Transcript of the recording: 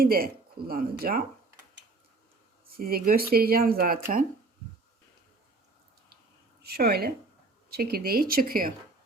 De kullanacağım. Size göstereceğim zaten. Şöyle çekirdeği çıkıyor.